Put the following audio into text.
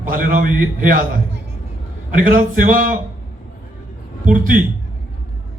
भालेराव हे आज आहे आणि खरंच सेवा पूर्ती.